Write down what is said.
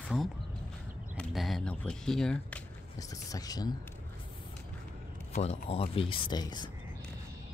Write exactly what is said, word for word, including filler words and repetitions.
Room. And then over here is the section for the R V stays.